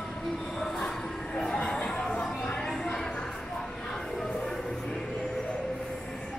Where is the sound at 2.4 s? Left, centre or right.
Centre.